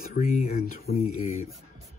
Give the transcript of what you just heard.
3 and 28.